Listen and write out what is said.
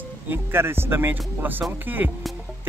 Encarecidamente a população que